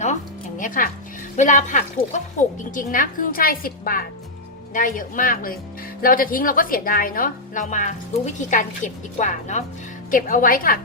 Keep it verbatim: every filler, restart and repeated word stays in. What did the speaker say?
เนาะอย่างนี้ค่ะ เวลาผักถูกก็ถูกจริงๆนะครึ่งช่ายสิบบาท ได้เยอะมากเลย เราจะทิ้งเราก็เสียดายเนาะเรามารู้วิธีการเก็บดีกว่าเนาะเก็บเอาไว้ค่ะ